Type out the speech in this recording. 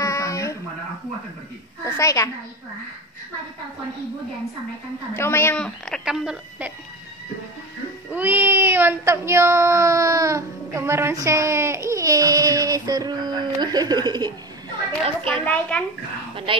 Bertanya kemana aku akan pergi. Selesai kah? Baiklah, mari telepon ibu dan sampaikan kabar. Coba yang rekam dulu, lihat. Wih, mantapnya. Gambar Manshe. Iye, seru. Oke. Pandai kan? Pandai.